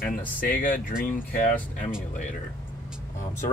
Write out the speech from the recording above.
And the Sega Dreamcast emulator. So.